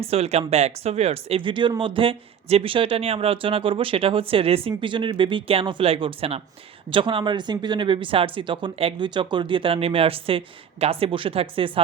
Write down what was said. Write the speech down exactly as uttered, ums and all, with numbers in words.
Welcome back. So viewers, এই ভিডিওর মধ্যে যে বিষয়টা নিয়ে আমরা আলোচনা করব সেটা হচ্ছে রেসিং পিজনের বেবি কেন ফ্লাই করছে না। যখন আমরা রেসিং পিজনের বেবি ছাড়ছি তখন এক দুই চক্কর দিয়ে তারা নেমে আসছে, গাছে বসে থাকছে।